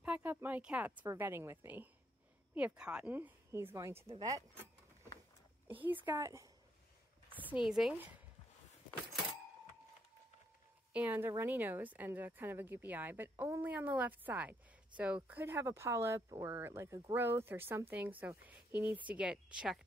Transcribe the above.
Pack up my cats for vetting with me. We have Cotton. He's going to the vet. He's got sneezing and a runny nose and a kind of a goopy eye, but only on the left side. So could have a polyp or like a growth or something. So he needs to get checked.